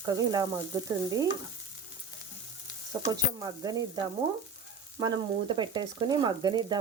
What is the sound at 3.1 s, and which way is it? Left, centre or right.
Stir, centre.